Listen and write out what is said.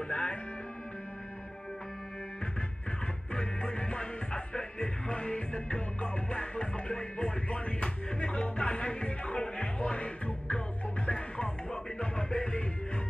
Bling bling money, I spend it, honey. The girl got whacked like a Playboy bunny. Call me silly, call me funny. Two girls from Bangkok rubbing on my belly.